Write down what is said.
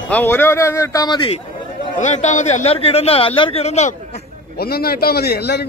ആ ഓരോരോ ഇട്ടാ മതി, ഒന്നാ ഇട്ടാ മതി. എല്ലാവർക്കും ഇടണ്ട, എല്ലാവർക്കും ഇടണ്ട, ഒന്നൊന്നും ഇട്ടാ മതി എല്ലാരും.